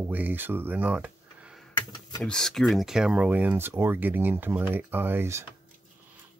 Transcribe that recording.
Away so that they're not obscuring the camera lens or getting into my eyes.